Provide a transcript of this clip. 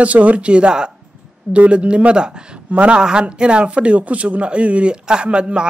Kasoo horjeeda dowladnimada, mana ahan inaan fadhiga ku sugno, ayuu yidhi Axmed.